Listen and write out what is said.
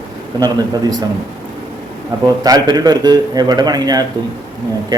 ഒക്കെ നടന്നിട്ടുള്ള ദിവസമാണ്. അപ്പോൾ താല്പര്യമുള്ളവർക്ക് എവിടെ വേണമെങ്കിൽ ഞാൻ എത്തും.